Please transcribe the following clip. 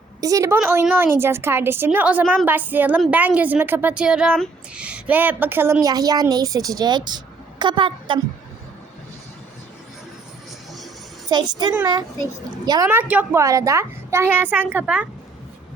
Jelibon oyunu oynayacağız kardeşimle. O zaman başlayalım. Ben gözümü kapatıyorum. Ve bakalım Yahya neyi seçecek. Kapattım. Seçtin mi? Seçtim. Yalamak yok bu arada. Yahya sen kapa.